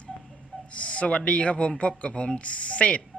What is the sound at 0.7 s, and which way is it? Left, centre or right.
Speech, left.